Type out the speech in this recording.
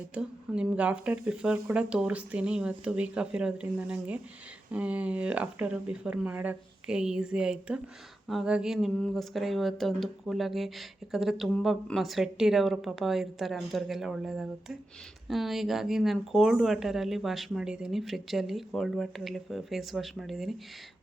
ಆಯಿತು. ನಿಮ್ಗೆ after before ಕೂಡ ತೋರಿಸ್ತೀನಿ. ಇವತ್ತು ವೀಕ್ ಆಫ್ ಇರೋದ್ರಿಂದ ನನಗೆ ಆಫ್ಟರು ಬಿಫೋರ್ ಮಾಡೋಕ್ಕೆ ಈಸಿ ಆಯಿತು. ಹಾಗಾಗಿ ನಿಮಗೋಸ್ಕರ ಇವತ್ತೊಂದು ಕೂಲಾಗಿ, ಯಾಕಂದರೆ ತುಂಬ ಸ್ವೆಟ್ ಇರೋರು ಪಾಪ ಇರ್ತಾರೆ, ಅಂಥವ್ರಿಗೆಲ್ಲ ಒಳ್ಳೆಯದಾಗುತ್ತೆ. ಹೀಗಾಗಿ ನಾನು ಕೋಲ್ಡ್ ವಾಟರಲ್ಲಿ ವಾಶ್ ಮಾಡಿದ್ದೀನಿ. ಫ್ರಿಜ್ಜಲ್ಲಿ ಕೋಲ್ಡ್ ವಾಟರಲ್ಲಿ ಫೇಸ್ ವಾಶ್ ಮಾಡಿದ್ದೀನಿ.